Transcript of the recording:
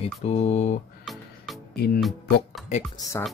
Itu Inbox X1.